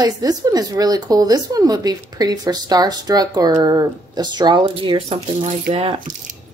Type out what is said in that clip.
This one is really cool. This one would be pretty for Starstruck or astrology or something like that.